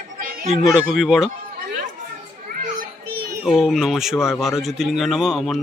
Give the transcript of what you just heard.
লিঙ্গটা খুবই বড়। ওম নমঃ শিবায়। 12 জ্যোতির্লিঙ্গ নমঃ। অমর।